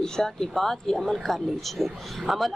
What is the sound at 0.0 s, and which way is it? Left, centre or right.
A man's voice, centre.